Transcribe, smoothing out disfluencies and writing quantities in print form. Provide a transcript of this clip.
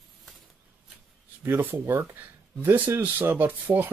It's beautiful work. This is about